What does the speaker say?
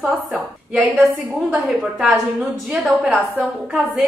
Situação. E ainda segundo a reportagem, no dia da operação, o caseiro